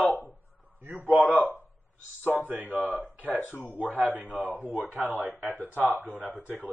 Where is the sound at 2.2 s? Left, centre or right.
Right.